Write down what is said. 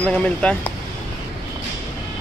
का मिलता है।